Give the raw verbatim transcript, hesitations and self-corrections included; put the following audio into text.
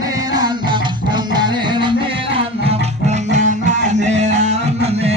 நன்னே நன்னே நன்னா நன்னே நன்னே.